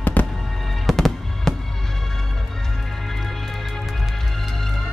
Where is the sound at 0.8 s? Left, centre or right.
Centre.